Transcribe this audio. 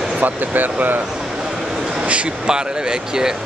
Fatte per scippare le vecchie.